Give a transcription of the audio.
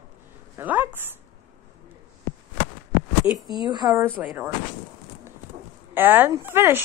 Relax. A few hours later. And finish.